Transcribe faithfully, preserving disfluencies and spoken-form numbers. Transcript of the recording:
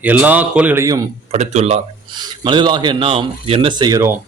எல்லா கோள்களையும் படைத்துள்ளார். மனிதர்களாகிய நாம் என்ன செய்கிறோம்?